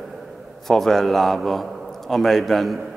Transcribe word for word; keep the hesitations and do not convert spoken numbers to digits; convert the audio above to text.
favellába, amelyben